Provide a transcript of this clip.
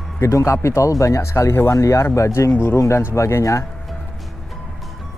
Gedung Capitol banyak sekali hewan liar, bajing, burung, dan sebagainya.